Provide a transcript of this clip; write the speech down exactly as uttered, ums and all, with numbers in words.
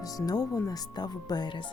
Знову настав березень.